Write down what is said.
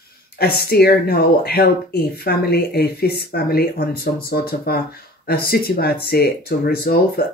A stier now help a family, a vis family on some sort of a situatie to resolve.